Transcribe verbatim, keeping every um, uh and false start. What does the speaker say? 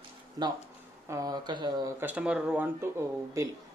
Now uh, customer want to uh, bill.